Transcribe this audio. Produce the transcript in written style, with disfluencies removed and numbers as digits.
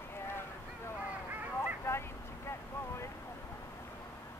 Yeah, let's go. They're all dying to get going.